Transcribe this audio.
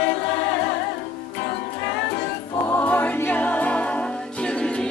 From California to the